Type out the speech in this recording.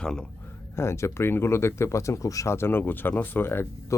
হ্যাঁ, যে প্রিন্টগুলো দেখতে পাচ্ছেন খুব সাজানো গোছানো। সো একদম।